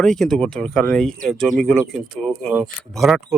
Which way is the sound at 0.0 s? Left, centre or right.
Centre.